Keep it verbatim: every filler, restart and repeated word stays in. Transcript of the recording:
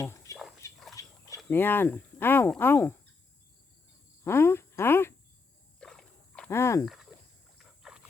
Niyan. Aw, aw. Ha? Ha? Han.